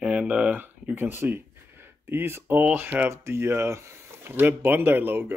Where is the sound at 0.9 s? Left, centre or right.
Right.